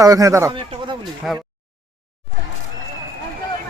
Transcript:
ওখানে দাঁড়াও। হ্যাঁ।